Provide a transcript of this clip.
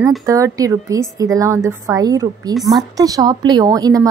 30 rupees. இதெல்லாம் வந்து 5 rupees. மற்ற ஷாப்லேயும் இந்த